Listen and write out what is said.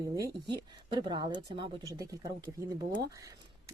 Її прибрали. Оце, мабуть, вже декілька років її не було.